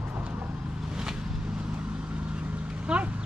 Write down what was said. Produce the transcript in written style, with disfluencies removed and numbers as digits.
Hi.